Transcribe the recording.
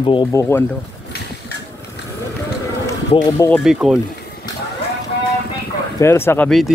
Buko-buko ano. Buko-buko Bicol. Pero sa Cavite.